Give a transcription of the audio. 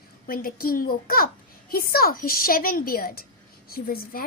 When the king woke up, he saw his shaven beard. He was very